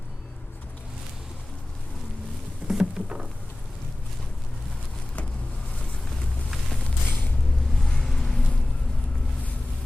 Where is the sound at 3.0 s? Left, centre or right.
Centre.